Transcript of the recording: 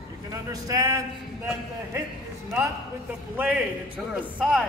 You can understand that the hit is not with the blade, it's with the side.